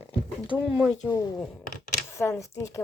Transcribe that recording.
Думаю, це настільки.